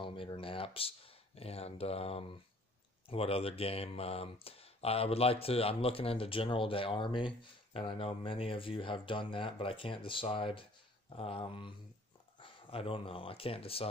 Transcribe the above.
Millimeter Naps, and what other game? I would like to. I'm looking into General d'Armee, and I know many of you have done that, but I can't decide. I don't know. I can't decide.